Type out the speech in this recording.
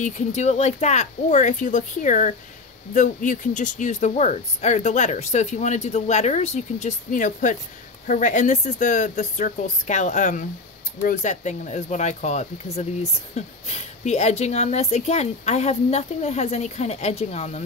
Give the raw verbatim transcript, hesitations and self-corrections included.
You can do it like that, or if you look here, the you can just use the words or the letters. So if you want to do the letters, you can just, you know, put her, and this is the, the circle scallop, um, rosette thing is what I call it because of these, the edging on this. Again, I have nothing that has any kind of edging on them.